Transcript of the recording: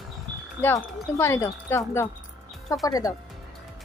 দাও, তুমি পানি দাও, দাও দাও, সব কাটে দাও।